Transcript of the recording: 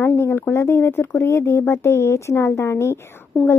நீங்கள் குலதெய்வத்திற்குரிய தீபத்தை ஏற்றினால்தானே உங்கள்